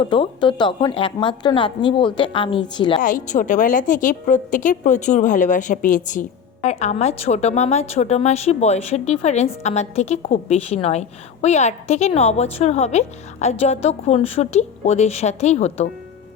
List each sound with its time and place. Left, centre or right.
0.0 s a woman's voice: left
3.0 s a woman's voice: left